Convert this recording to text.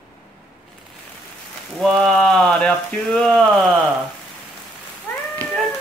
Wow, đẹp chưa?